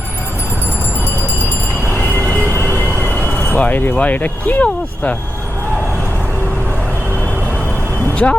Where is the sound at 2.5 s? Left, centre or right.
Left.